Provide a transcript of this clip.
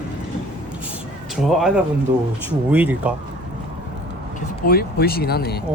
저 알바분도 주 5일일까? 계속 보이시긴 하네.